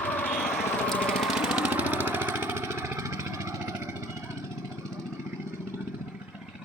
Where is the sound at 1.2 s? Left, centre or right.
Centre; by 3.9 s right.